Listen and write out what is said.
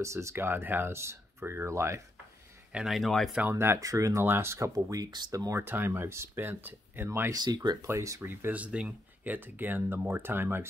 God has for your life. And I know I found that true in the last couple weeks. The more time I've spent in my secret place revisiting it again, the more time I've